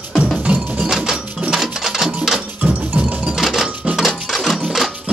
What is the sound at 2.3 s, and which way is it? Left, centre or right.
Music, right.